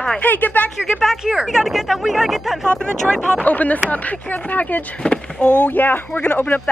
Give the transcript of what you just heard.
Hey, get back here, get back here. We got to get them, we got to get them. Pop in the Joy Pop. Open this up, secure the package. Oh yeah, we're going to open up the